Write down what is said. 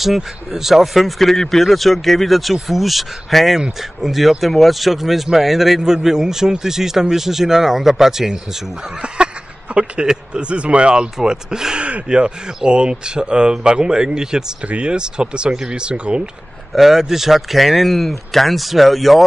Sauf 5 Kriegel Bier dazu und gehe wieder zu Fuß heim. Und ich habe dem Arzt gesagt, wenn Sie mir einreden wollen, wie ungesund das ist, dann müssen Sie einen anderen Patienten suchen. Okay, das ist meine Antwort. Ja, und warum eigentlich jetzt Triest? Hat das einen gewissen Grund? Das hat keinen ganz, ja,